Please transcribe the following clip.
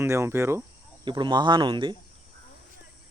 ఉందేమో పేరు, ఇప్పుడు మహాన్ ఉంది.